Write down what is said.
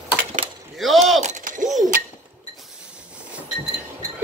Yo! Ooh!